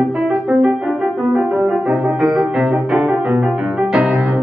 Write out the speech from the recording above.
(no speech)